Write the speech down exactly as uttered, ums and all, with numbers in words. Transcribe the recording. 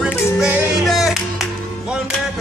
Baby. One.